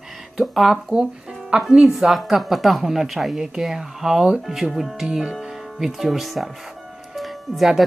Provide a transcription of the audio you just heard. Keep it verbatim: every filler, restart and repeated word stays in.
तो आपको अपनी ज़ात का पता होना चाहिए कि how you would deal with yourself. ज़्यादा।